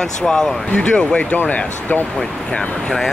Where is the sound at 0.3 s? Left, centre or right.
Centre.